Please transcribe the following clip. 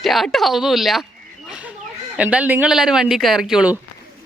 സ്റ്റാർട്ടാവുന്നുമില്ല. എന്തായാലും നിങ്ങളെല്ലാവരും വണ്ടി കയറിക്കോളൂ.